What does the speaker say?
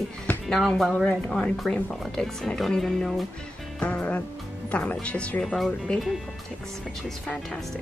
Now I'm well read on Korean politics, and I don't even know that much history about Bajan politics, which is fantastic.